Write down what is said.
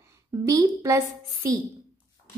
B plus C.